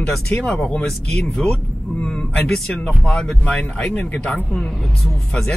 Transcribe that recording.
Das Thema, warum es gehen wird, ein bisschen nochmal mit meinen eigenen Gedanken zu versetzen.